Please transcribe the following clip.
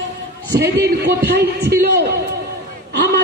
সেদিন কোথায় ছিল? আমার।